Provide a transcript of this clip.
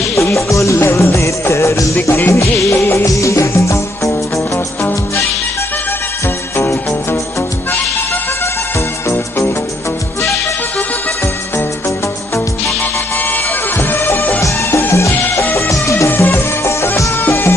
तुमको love letter लिखेंगे।